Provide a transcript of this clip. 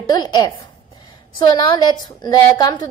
F. So now let's come to